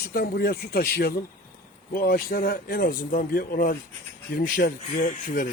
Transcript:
Buraya su taşıyalım. Bu ağaçlara en azından bir 10'ar 20'şer litre su verelim.